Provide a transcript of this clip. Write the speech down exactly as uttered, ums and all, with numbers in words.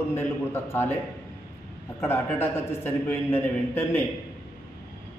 నెలలు కూడా కాలే, అక్కడ హార్ట్ అటాక్ వచ్చి చనిపోయిందనే వెంటనే.